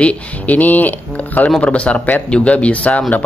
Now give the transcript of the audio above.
Jadi ini kalian memperbesar pet juga bisa mendapatkan.